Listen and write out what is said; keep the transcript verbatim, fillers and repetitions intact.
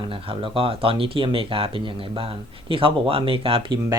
นะครับ แล้วก็ตอนนี้ที่อเมริกาเป็นยังไงบ้าง ที่เขาบอกว่าอเมริกาพิมพ์แบ